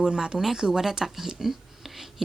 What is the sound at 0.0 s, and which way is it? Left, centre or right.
Speech, right.